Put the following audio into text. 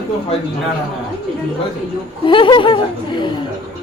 তো হয়নি। না না না। হয়েছে? দেখো কি অবস্থা।